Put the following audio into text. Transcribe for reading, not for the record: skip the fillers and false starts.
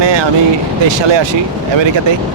আমি 23 সালে আসি আমেরিকাতে।